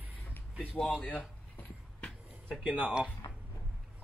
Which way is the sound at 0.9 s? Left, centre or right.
Left.